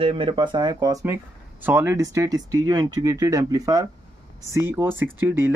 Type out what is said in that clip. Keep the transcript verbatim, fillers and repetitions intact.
मेरे पास आया Cosmic solid state stereo integrated amplifier C O sixty.